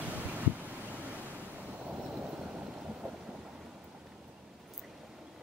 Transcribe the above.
(no speech)